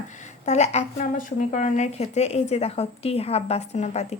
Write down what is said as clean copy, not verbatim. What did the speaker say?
তাহলে 1 নম্বর সমীকরণের ক্ষেত্রে এই যে দেখো টি হাফ বাস্তানুপাতিক।